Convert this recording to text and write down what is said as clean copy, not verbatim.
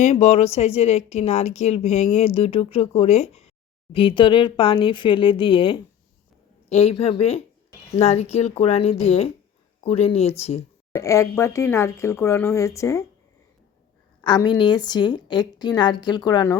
বড় সাইজের একটি নারকেল ভেঙে দু টুকরো করে ভিতরের পানি ফেলে দিয়ে এইভাবে নারকেল কোড়ানি দিয়ে কুড়ে নিয়েছি। এক বাটি নারকেল কোড়ানো হয়েছে। আমি নিয়েছি একটি নারকেল কোড়ানো।